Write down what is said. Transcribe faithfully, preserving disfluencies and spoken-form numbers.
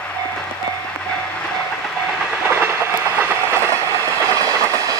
(no speech)